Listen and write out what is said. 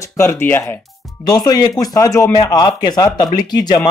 कर दिया है। दोस्तों, ये कुछ था जो मैं आपके साथ तबलीगी जमात।